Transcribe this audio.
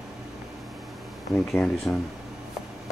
I think Candy's in.